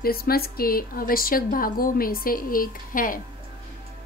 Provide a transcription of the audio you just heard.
Christmas के आवश्यक भागों में से एक है।